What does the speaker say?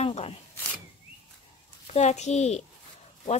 ก่อน เพื่อที่